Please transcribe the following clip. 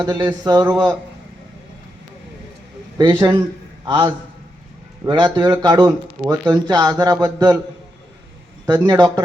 मधले सर्व पेशंट आज वेळात वेळ काढून व त्यांच्या आजाराबद्दल तज्ज्ञ डॉक्टर.